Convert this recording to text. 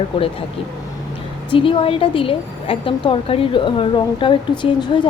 করে থাকি। চিলি অয়েলটা দিলে একদম তরকারির রঙটাও একটু চেঞ্জ হয়ে যায়।